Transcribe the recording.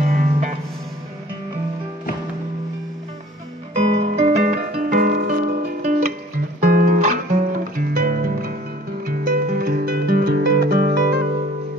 (no speech)